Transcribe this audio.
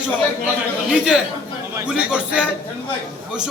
নিজে গুলি করছে।